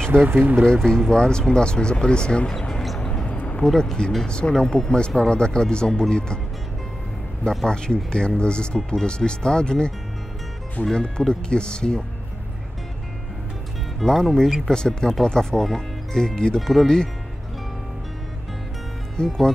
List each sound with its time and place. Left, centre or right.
0.1 s speech: right
0.7 s speech: centre
3.3 s a sound: left
3.6 s speech: centre
7.4 s speech: centre
13.9 s speech: centre
19.1 s speech: centre